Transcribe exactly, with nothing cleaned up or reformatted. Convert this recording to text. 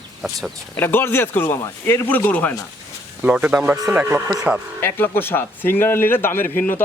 আচ্ছা আচ্ছা। এটা গর্জিয়াস গরু মামা, এর উপরে গরু হয় না। লটে দাম রাখছেন এক লক্ষ সাত। এক লক্ষ সাত। সিঙ্গারা নিলে দামের ভিন্নতা।